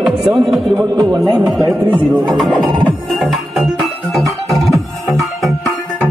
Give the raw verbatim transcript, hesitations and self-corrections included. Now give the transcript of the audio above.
Seven zero three one two one nine five three zero.